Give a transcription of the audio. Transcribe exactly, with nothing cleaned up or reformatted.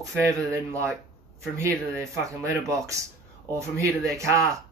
Further than like from here to their fucking letterbox or from here to their car.